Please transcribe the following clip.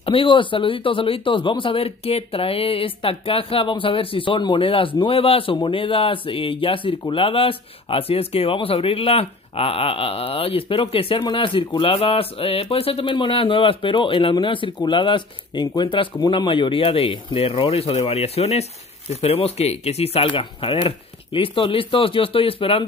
Amigos, saluditos, saluditos. Vamos a ver qué trae esta caja. Vamos a ver si son monedas nuevas o monedas ya circuladas. Así es que vamos a abrirla. Y espero que sean monedas circuladas. Pueden ser también monedas nuevas, pero en las monedas circuladas encuentras como una mayoría de errores o de variaciones. Esperemos que sí salga. A ver, listos, listos. Yo estoy esperando.